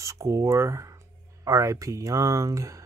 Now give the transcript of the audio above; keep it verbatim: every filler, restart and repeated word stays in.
Score, R I P Young.